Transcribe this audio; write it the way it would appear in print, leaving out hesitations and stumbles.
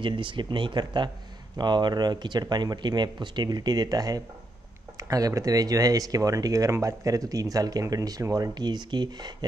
जल्दी स्लिप नहीं करता और कीचड़ पानी मट्टी में आपको स्टेबिलिटी देता है। आगे बढ़ते हुए जो है इसकी वारंटी की अगर हम बात करें तो 3 साल की अनकंडीशनल वारंटी है इसकी।